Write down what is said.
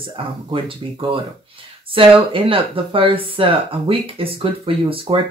Going to be good. So in the first week is good for you, Scorpio.